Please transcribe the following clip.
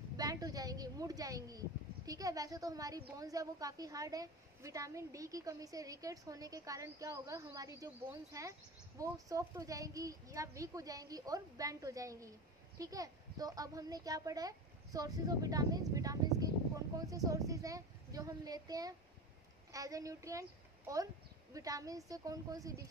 बैंट हो जाएंगी, मुड़ जाएंगी। ठीक है, वैसे तो हमारी बोन्स है वो काफ़ी हार्ड है। विटामिन डी की कमी से रिकेट्स होने के कारण क्या होगा, हमारी जो बोन्स हैं वो सॉफ्ट हो जाएंगी या वीक हो जाएंगी और बेंट हो जाएंगी। ठीक है, तो अब हमने क्या पढ़ा है, sources of vitamin, vitamin के कौन कौन से सोर्सेज हैं जो हम लेते हैं as a nutrient, और विटामिन से कौन कौन सी।